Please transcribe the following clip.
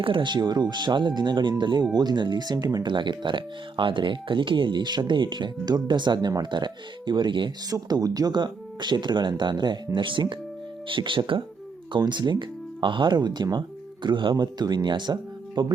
ರಾಶಿಯವರು ಶಾಲಾ ದಿನಗಳಿಂದಲೇ ಓದಿನಲ್ಲಿ ಸೆಂಟಿಮೆಂಟಲ್ ಆಗಿರ್ತಾರೆ. ಆದರೆ ಕಲಿಕೆಯಲ್ಲಿ ಶ್ರದ್ಧೆ ಇಟ್ಟರೆ ದೊಡ್ಡ ಸಾಧನೆ ಮಾಡ್ತಾರೆ. ಇವರಿಗೆ ಸೂಕ್ತ ಉದ್ಯೋಗ ಕ್ಷೇತ್ರಗಳಂತ ಅಂದರೆ ನರ್ಸಿಂಗ್, ಶಿಕ್ಷಕ, ಕೌನ್ಸಿಲಿಂಗ್, ಆಹಾರ ಉದ್ಯಮ, ಗೃಹ ಮತ್ತು ವಿನ್ಯಾಸ, ಪಬ್ಲಿಕ್.